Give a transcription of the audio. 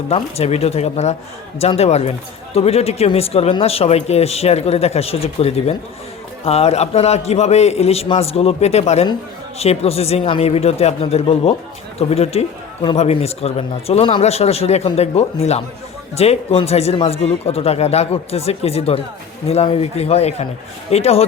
দাম, যে ভিডিও থেকে আপনারা জানতে পারবেন। তো ভিডিওটি কেউ মিস করবেন না, সবাইকে শেয়ার করে দেখার সুযোগ করে দিবেন। আর আপনারা কিভাবে ইলিশ মাছগুলো পেতে পারেন সেই প্রসেসিং আমি এই ভিডিওতে আপনাদের বলবো, তো ভিডিওটি কোনোভাবেই মিস করবেন না। চলুন আমরা সরাসরি এখন দেখব নিলাম, যে কোন সাইজের মাছগুলো কত টাকা ডাক উঠতেছে কেজি দরে নিলামে বিক্রি হয় এখানে। এটা।